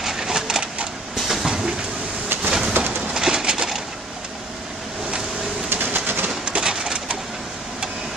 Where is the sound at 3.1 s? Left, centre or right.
Centre.